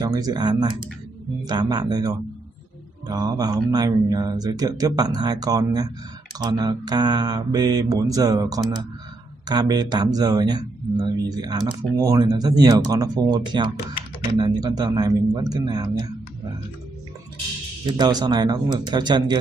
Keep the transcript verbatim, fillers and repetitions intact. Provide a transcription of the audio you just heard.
Trong cái dự án này tám bạn đây rồi. Đó, và hôm nay mình uh, giới thiệu tiếp bạn hai con nhé, con uh, ca bê bốn giờ và con uh, ca bê tám giờ nhé. Vì dự án nó FOMO nên nó rất nhiều con nó FOMO theo, nên là những con tàu này mình vẫn cứ làm nhé, và biết đâu sau này nó cũng được theo chân kia.